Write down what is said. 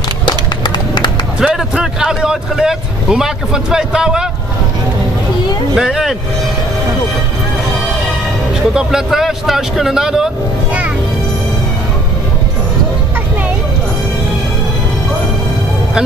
Tweede truc, Ali ooit geleerd. Hoe maken van twee touwen? 4. Nee, 1. Dus goed opletten, als je thuis kunnen nadoen. Ja. Nee. En